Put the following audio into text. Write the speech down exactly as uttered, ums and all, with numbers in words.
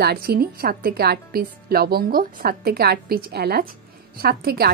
দারচিনি, সাত থেকে আট পিস লবঙ্গ, সাত থেকে আট পিস এলাচ, সাত থেকে আট।